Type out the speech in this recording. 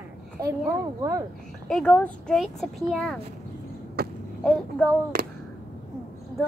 It won't work. It goes straight to PM. It goes.